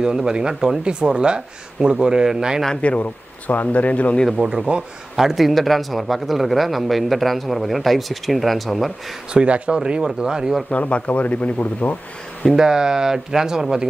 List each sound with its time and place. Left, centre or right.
0.0 s speech: centre
2.8 s speech: left
4.4 s speech: right
5.1 s speech: centre
9.3 s speech: right
10.0 s speech: centre
10.7 s speech: left
12.5 s speech: centre